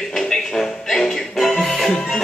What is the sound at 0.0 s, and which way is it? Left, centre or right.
Music, centre.